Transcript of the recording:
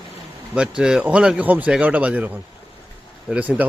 But ওখানে আর কি কমছে, 11টা বাজে ওখান। এটা চিন্তা।